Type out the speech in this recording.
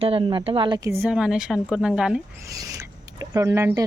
అనమాట, వాళ్ళకి ఇద్దాం అనేసి అనుకున్నాం. కానీ 2 అంటే.